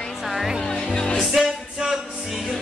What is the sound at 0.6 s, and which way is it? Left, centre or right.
Music, centre.